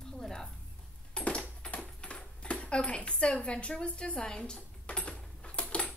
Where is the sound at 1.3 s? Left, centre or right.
Left.